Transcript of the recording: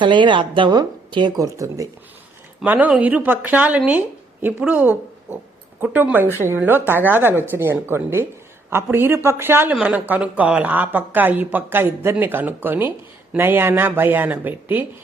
అసలైన అర్థం చేకూరుతుంది. మనం ఇరు పక్షాలని ఇప్పుడు కుటుంబ విషయంలో తగాదాలు వచ్చినాయి అనుకోండి, అప్పుడు ఇరు పక్షాలు మనం కనుక్కోవాలి. ఆ పక్క ఈ పక్క ఇద్దరిని కనుక్కొని నయాన భయాన పెట్టి.